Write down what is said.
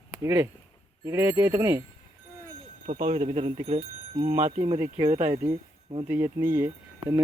इकडे इकडे येते, येतं का नाही? पाहू शकता मित्रांनो, तिकडे मातीमध्ये खेळत आहे ती, म्हणून ती येत नाही आहे. तर.